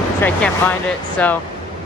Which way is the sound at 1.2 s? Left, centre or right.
Centre.